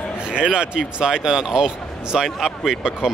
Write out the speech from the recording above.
Relativ zeitnah dann auch sein Upgrade bekommen.